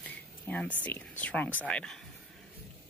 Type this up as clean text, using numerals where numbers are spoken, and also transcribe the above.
And see, it's wrong side.